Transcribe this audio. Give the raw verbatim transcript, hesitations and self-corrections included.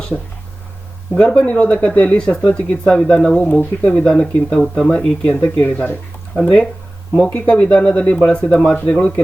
ಗರ್ಭ ನಿರೋಧಕತೆಯಲ್ಲಿ ಶಸ್ತ್ರಚಿಕಿತ್ಸಾ ವಿಧಾನವು ಮೌಖಿಕ ವಿಧಾನಕ್ಕಿಂತ ಉತ್ತಮ ಏಕೆ ಅಂತ ಕೇಳಿದ್ದಾರೆ. ಅಂದರೆ ಮೌಖಿಕ ವಿಧಾನದಲ್ಲಿ ಬಳಸಿದ ಮಾತ್ರೆಗಳು.